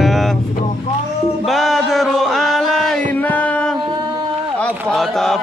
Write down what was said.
Badru alaina.